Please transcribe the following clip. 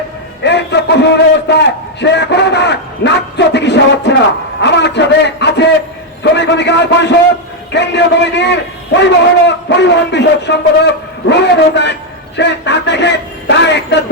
এই চক্ষু অবস্থায় সে এখনো তার ন্যায্য চিকিৎসা পাচ্ছে না। আমার সাথে আছে শ্রমিক অধিকার পরিষদ কেন্দ্রীয় কমিটির পরিবহন বিষয়ক সম্পাদক রুবেল হোসেন। সে তার দেখে তার একটা।